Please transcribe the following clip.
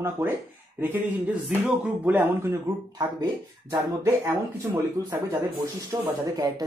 করে রেখে দিয়েছেন যে জিরো গ্রুপ বলে এমন কোনো গ্রুপ থাকবে যার মধ্যে এমন কিছু মলিকিউলস থাকবে যাদের বৈশিষ্ট্য বা যাদের ক্যারেক্টার।